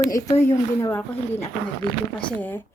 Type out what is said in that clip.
Ito yung ginawa ko, hindi na ako nag-video kasi.